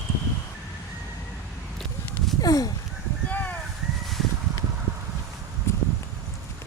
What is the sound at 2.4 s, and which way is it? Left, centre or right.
Speech, left.